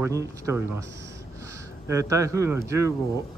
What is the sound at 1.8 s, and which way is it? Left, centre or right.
Speech, centre.